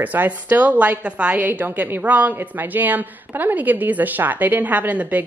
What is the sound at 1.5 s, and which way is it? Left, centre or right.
Speech, right.